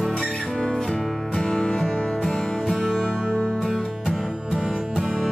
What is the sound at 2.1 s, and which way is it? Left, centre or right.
Music, centre.